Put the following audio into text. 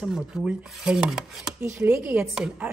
Modul hängen. Ich lege jetzt den